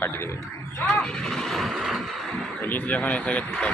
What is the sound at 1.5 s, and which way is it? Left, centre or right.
Vehicle, centre.